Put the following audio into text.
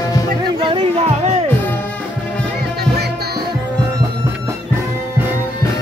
Gringa, gringa, ve.